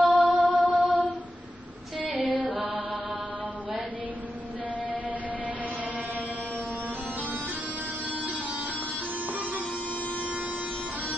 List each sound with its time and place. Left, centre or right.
0.0 s music: right
2.1 s music: right
9.3 s music: right